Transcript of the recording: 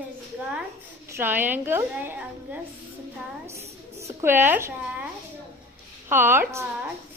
Got Triangle, triangle, star, square, square, heart, heart.